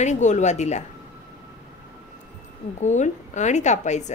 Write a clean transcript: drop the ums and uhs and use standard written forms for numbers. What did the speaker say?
आणि गोलवा दिला, गोल आणि कापायचा.